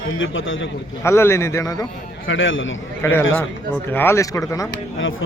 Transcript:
ಒಂದು 20 ಕೊಡ್ತೀವಿ. ಹಲ್ಲಲ್ಲಿ ಏನಿದೆ ಅಣ್ಣ ಅದು? ಕಡೆ ಅಲ್ಲ ನಾವು. ಕಡೆ ಅಲ್ಲ. ಓಕೆ, ಹಾಲು ಎಷ್ಟು ಕೊಡುತ್ತಣ್ಣ? ಅಣ್ಣ.